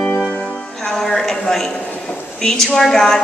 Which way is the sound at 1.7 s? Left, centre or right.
Left.